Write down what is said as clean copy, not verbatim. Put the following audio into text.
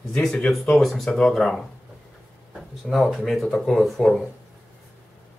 Здесь идет 182 грамма. То есть она вот имеет вот такую вот форму.